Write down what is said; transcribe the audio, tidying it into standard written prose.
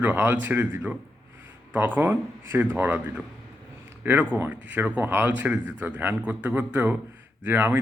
হাল ছেড়ে দিল, তখন সে ধরা দিল, এরকম আর কি। সেরকম হাল ছেড়ে দিত ধ্যান করতে করতেও, যে আমি।